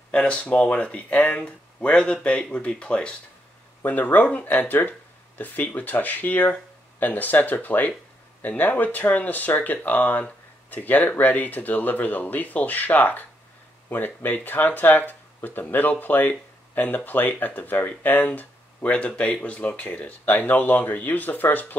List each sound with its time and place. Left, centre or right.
0.1 s speech: centre
3.8 s speech: left